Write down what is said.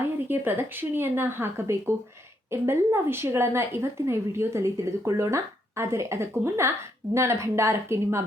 ರಾಯರಿಗೆ ಪ್ರದಕ್ಷಿಣೆಯನ್ನ ಹಾಕಬೇಕು ಎಂಬೆಲ್ಲ ವಿಷಯಗಳನ್ನು ಇವತ್ತಿನ ಈ ವಿಡಿಯೋದಲ್ಲಿ ತಿಳಿದುಕೊಳ್ಳೋಣ. ಆದರೆ ಅದಕ್ಕೂ ಮುನ್ನ ಜ್ಞಾನ ಭಂಡಾರಕ್ಕೆ ನಿಮ್ಮ